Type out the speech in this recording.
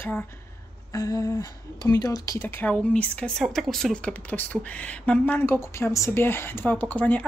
Pomidorki, taką miskę, taką surówkę po prostu. Mam mango, kupiłam sobie dwa opakowania.